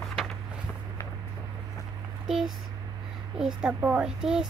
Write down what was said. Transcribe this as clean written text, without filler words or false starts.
This is the boy. This